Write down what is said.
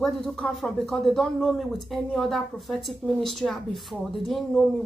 Where did you come from? Because they don't know me with any other prophetic ministry before. They didn't know me.